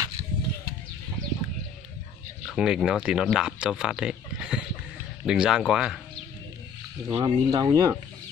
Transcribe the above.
Không nghịch nó thì nó đạp cho phát đấy. Đừng giang quá. Nó làm min đau nhá.